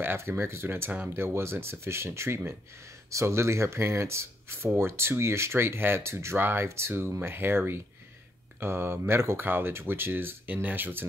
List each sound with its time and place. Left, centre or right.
0.0 s speech: right